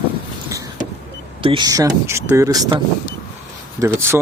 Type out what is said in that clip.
1400, 900.